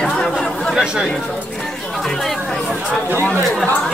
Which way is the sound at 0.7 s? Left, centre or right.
Centre.